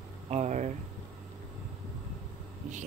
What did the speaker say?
Or